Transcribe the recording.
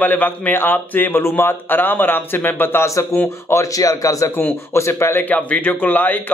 वाले वक्त में आपसे मालूमात आराम आराम से मैं बता सकूं और शेयर कर सकूं। उससे पहले कि आप वीडियो को लाइक।